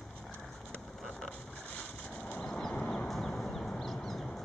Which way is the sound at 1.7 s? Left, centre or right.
Centre.